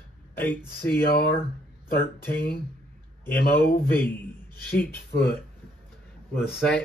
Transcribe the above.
8CR13 MOV sheep's foot with a